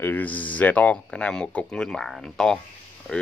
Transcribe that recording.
Rẻ to, cái này một cục nguyên bản to.